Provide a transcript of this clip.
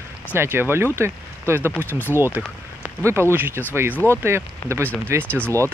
Снятие валюты, то есть, допустим, злотых. Вы получите свои злотые, допустим, 200 злотых.